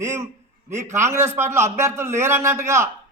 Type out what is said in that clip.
నీ కాంగ్రెస్ పార్టీలో అభ్యర్థులు లేరన్నట్టుగా.